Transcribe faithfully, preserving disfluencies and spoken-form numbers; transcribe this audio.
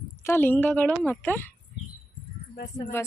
ಲಿಂಗಗಳು ಮತ್ತು.